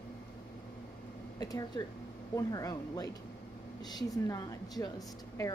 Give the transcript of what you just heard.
A character on her own. Like, she's not just